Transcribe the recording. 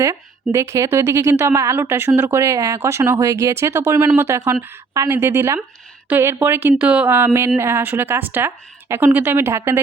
দেখে। তো এদিকে কিন্তু আমার আলুটা সুন্দর করে কষানো হয়ে গিয়েছে। তো পরিমাণ মতো এখন পানি দিয়ে দিলাম। তো এরপরে কিন্তু মেন আসলে কাজটা, এখন কিন্তু আমি ঢাকনা।